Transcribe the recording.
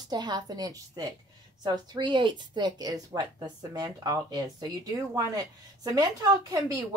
To half an inch thick. So 3/8 thick is what the CementAll is. So you do want it. CementAll can be